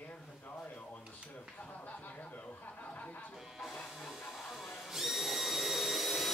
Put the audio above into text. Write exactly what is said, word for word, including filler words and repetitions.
Dan Hedaya on the set of Commando. Me too.